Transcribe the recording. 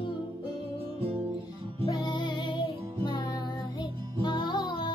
Break my heart.